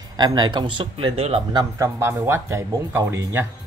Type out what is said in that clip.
Em này công suất lên tới là 530W, chạy 4 cầu điện nha.